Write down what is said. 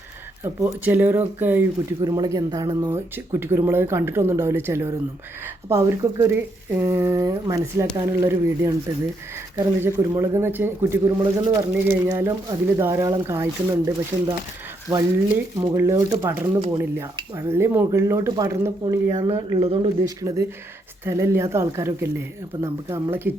അപ്പോൾ ചിലരൊക്കെ ഈ കുറ്റിക്കുരുമുളക് എന്താണെന്നോ കുറ്റിക്കുരുമുളക് കണ്ടിട്ടൊന്നും ഉണ്ടാവില്ല ചിലവരൊന്നും. അപ്പോൾ അവർക്കൊക്കെ ഒരു മനസ്സിലാക്കാനുള്ളൊരു വീഡിയോ ആണ് ഇത്. കാരണം എന്താ വെച്ചാൽ കുരുമുളക് എന്ന് വെച്ചാൽ കുറ്റിക്കുരുമുളക് എന്ന് പറഞ്ഞു കഴിഞ്ഞാലും അതിൽ ധാരാളം കായ്ക്കുന്നുണ്ട്. പക്ഷെ എന്താ, വള്ളി മുകളിലോട്ട് പടർന്നു പോണില്ല. വള്ളി മുകളിലോട്ട് പടർന്നു പോണില്ല എന്നുള്ളതുകൊണ്ട് ഉദ്ദേശിക്കുന്നത് സ്ഥലമില്ലാത്ത ആൾക്കാരൊക്കെ അല്ലേ. അപ്പോൾ നമുക്ക് നമ്മളെ.